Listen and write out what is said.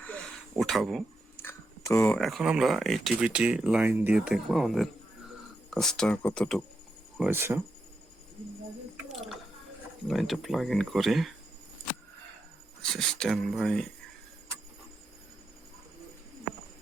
উঠাবো। তো এখন আমরা এই টিভিটি লাইন দিয়ে দেখবো আমাদের কাজটা কতটুকু হয়েছে। লাইনটা প্লাগ ইন করে স্ট্যান্ড বাই।